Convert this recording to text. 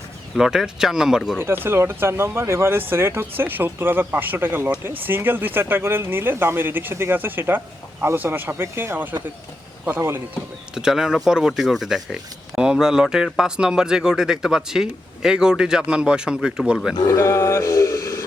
লটের 4 নম্বর গরু। এটা ছিল লটের 4 নম্বর। এভারেজ রেট হচ্ছে 70,500 টাকা লটে। সিঙ্গেল 2-4টা করে নিলে দামের এদিক সেদিক আছে, সেটা আলোচনা সাপেক্ষে আমার সাথে কথা বলে নিতে হবে। তো চলেন আমরা পরবর্তী গরুটি দেখাই। আমরা লটের 5 নম্বর যে গরুটি দেখতে পাচ্ছি, এই গরুটির জাতমান বয়স সম্পর্কে একটু বলবেন। এটা।